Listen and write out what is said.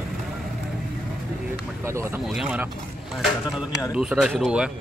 एक मटका तो ख़त्म हो गया हमारा, दूसरा शुरू हुआ है।